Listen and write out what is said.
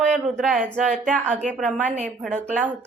रुद्राय जळत्या आगीप्रमाणे भडकला होता.